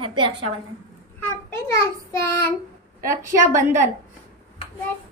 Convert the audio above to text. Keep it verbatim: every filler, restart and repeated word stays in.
Happy Rakshabandhan. Happy Rakshabandhan. Rakshabandhan.